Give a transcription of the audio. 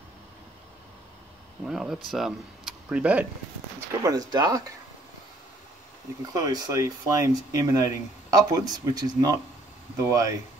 Wow, that's pretty bad. It's good when it's dark. You can clearly see flames emanating upwards, which is not the way